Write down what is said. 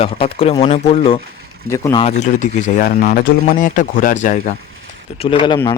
হঠাৎ করে মনে পড়লো যে একটু নাড়াজোলের দিকে যাই, আর নাড়াজোল মানে একটা ঘোরার জায়গা। তো চলে গেলাম।